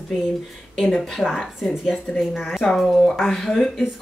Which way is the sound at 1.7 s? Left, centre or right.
Centre.